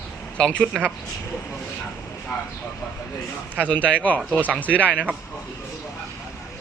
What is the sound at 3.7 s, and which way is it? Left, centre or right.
Speech, left.